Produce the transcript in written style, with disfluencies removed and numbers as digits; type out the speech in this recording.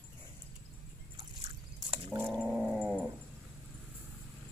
(no speech)